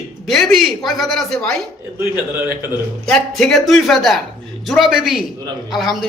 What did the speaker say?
Baby কয় feather আছে ভাই? দুই ফেদার, এক ফেদার। এক থেকে দুই ফেদার, জোড়া বেবি। জোড়া baby। আলহামদুলিল্লাহ।